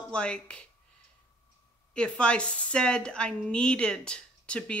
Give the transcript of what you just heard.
Like if I said I needed to be